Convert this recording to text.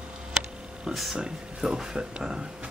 Let's see if it'll fit there.